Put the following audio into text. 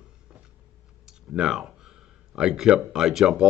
Now, I jump